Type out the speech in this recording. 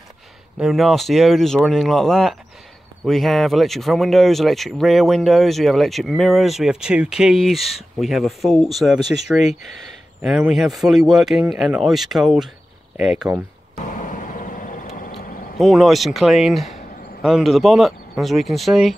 No nasty odours or anything like that. We have electric front windows, electric rear windows, we have electric mirrors, we have two keys, we have a full service history, and we have fully working and ice cold aircon. All nice and clean under the bonnet, as we can see.